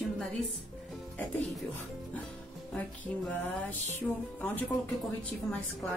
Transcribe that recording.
Do nariz é terrível. Aqui embaixo, onde eu coloquei o corretivo mais claro.